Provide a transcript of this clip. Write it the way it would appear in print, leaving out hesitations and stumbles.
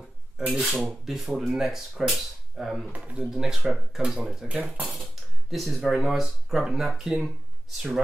A little before the next crepes, the next crepe comes on it, okay? This is very nice. Grab a napkin, surround.